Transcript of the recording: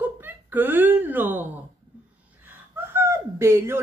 Pequena. A abelha.